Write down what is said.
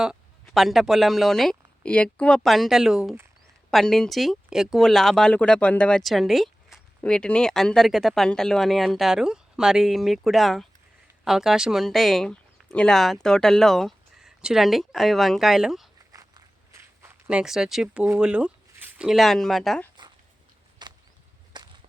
పంట పొలంలోనే ఎక్కువ పంటలు పండించి ఎక్కువ లాభాలు కూడా పొందవచ్చండి. వీటిని అంతర్గత పంటలు అని అంటారు. మరి మీకు కూడా అవకాశం ఉంటే ఇలా తోటల్లో చూడండి, అవి వంకాయలు, నెక్స్ట్ వచ్చి పువ్వులు, ఇలా అన్నమాట.